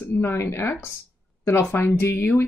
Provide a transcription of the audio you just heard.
9x. Then I'll find du.